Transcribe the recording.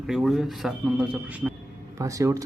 वळूया. 7 नंबरचा प्रश्न पहा, शेवटचा.